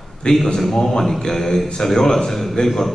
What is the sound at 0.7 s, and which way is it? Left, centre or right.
A man's voice, centre.